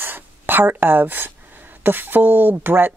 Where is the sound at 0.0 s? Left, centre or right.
Right.